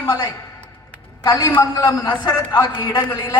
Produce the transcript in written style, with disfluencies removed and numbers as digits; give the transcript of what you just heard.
மலை, கலிமங்கலம், நசரத் ஆகிய இடங்களில.